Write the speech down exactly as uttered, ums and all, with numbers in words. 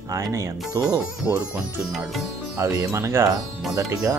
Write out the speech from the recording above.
ఆయన ఎంతో కోరుకొనుచున్నాడు. అవేమనగా, మొదటిగా.